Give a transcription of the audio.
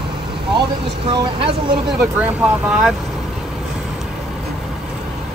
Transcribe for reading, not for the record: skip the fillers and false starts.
All of it was chrome. It has a little bit of a grandpa vibe.